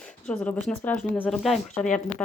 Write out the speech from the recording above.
Що зробиш? На справжню не заробляємо, хоча б я б, напевно,